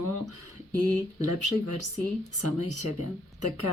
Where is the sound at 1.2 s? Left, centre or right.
Right.